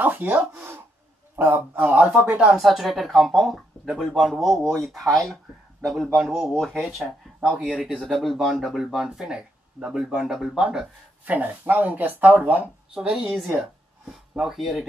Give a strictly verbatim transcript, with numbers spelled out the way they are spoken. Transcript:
Now here uh, uh, alpha beta unsaturated compound, double bond O, O ethyl, double bond O, O H. Now here it is a double bond, double bond phenyl, double bond, double bond phenyl. Now in case third one, so very easier. Now here it